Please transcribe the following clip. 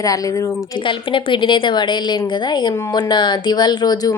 రాలేదు రూమ్కి. కలిపిన పిండిని అయితే పడేయలేను కదా. ఇక మొన్న దివాళి రోజు.